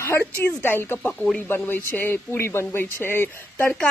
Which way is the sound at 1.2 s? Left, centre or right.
Centre.